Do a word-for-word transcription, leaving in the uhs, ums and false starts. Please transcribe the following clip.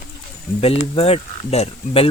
Belvedere. Bell.